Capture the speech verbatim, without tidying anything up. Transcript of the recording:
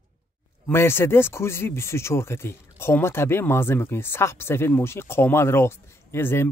Мерседес кузови бисту чор кати, қомата бе мазза мекунӣ, сахт сафед мошин, қомат рост.